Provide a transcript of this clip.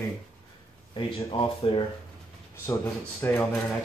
Agent off there so it doesn't stay on there and